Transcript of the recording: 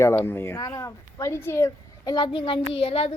நீங்கள்? நானும் படித்து எல்லாத்தையும் கஞ்சி எல்லாத்துக்கும்.